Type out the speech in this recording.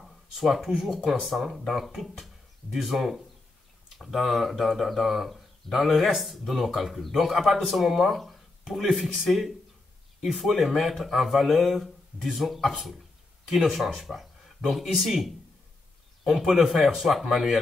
soit toujours constant dans toute, disons, dans le reste de nos calculs. Donc, à partir de ce moment, pour les fixer, il faut les mettre en valeur, disons, absolue, qui ne change pas. Donc ici, on peut le faire soit manuellement.